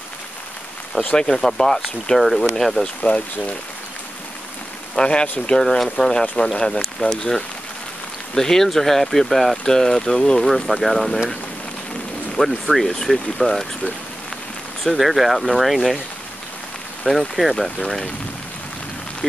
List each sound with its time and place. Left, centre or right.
1.1 s speech: centre
3.0 s speech: left
4.9 s speech: left
8.4 s speech: centre
12.4 s speech: centre
14.9 s speech: centre
17.1 s speech: centre
17.4 s speech: centre
17.8 s speech: centre